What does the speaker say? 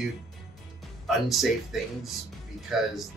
Unsafe things because